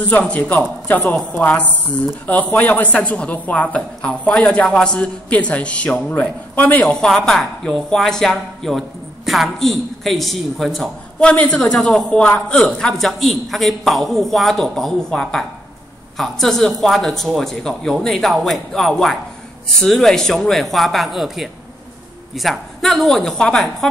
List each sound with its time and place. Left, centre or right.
0.2 s speech: centre
6.9 s a woman's voice: centre